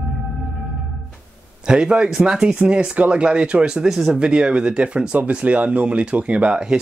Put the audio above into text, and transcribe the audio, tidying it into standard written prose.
Hey folks, Matt Easton here, Schola Gladiatoria. So this is a video with a difference. Obviously, I'm normally talking about